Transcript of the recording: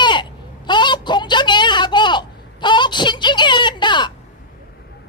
더욱 공정해야 하고 더욱 신중해야 한다.